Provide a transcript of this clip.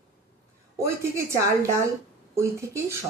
ওই থেকে চাল ডাল, ওই থেকেই সব।